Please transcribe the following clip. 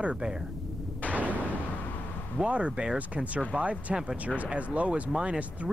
Water bear. Water bears can survive temperatures as low as -3.